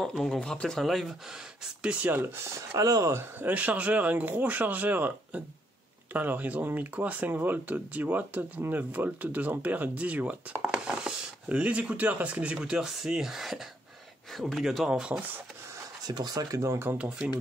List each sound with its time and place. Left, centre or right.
0.0 s speech: centre
1.8 s speech: centre
2.1 s speech: right
2.8 s speech: right
3.1 s speech: right
3.4 s speech: centre
15.1 s speech: right
16.1 s speech: right